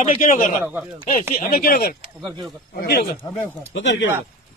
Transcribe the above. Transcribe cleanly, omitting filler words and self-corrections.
அப்படியே கீழே உட்கார்றா. ஏய், அப்படியே கீழே உட்கார். கீழே உட்கார். உட்கார், கீழே உட்கார்.